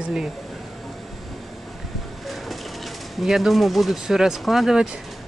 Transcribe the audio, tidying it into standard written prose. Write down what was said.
Я думаю, будут все раскладывать.